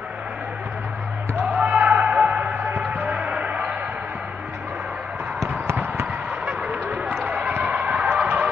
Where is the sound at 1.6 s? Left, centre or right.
Right.